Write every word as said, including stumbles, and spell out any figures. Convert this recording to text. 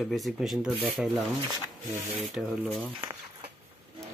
Basic machine তো দেখাইলাম, এটা হলো।